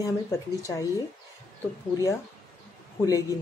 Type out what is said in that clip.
हमें पतली चाहिए तो पूरियाँ फूलेगी।